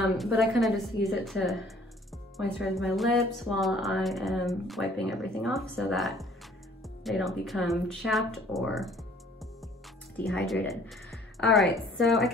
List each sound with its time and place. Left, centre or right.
0.0 s a woman's voice: centre